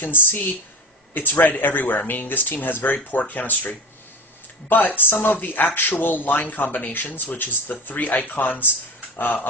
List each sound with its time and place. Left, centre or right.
0.0 s speech: left